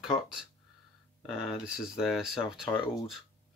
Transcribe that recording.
This is their self-titled.